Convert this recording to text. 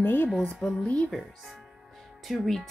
Enables believers to